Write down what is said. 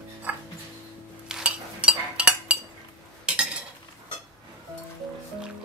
(no speech)